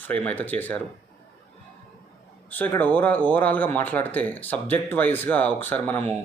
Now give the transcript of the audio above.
Frame అయితే చేశారు. So ఇక్కడ ఓవరాల్గా మాట్లాడితే సబ్జెక్ట్ వైజ్గా ఒకసారి మనము.